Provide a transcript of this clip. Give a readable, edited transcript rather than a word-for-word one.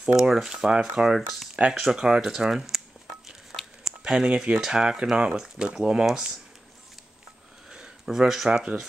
4 to 5 cards, extra card to turn, depending if you attack or not with Glowmoss. Reverse Trap to